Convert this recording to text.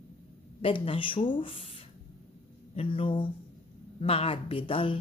بدنا نشوف إنه ما عاد بيضل.